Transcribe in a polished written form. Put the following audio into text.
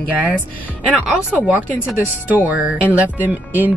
gas. And I also walked into the store and left them in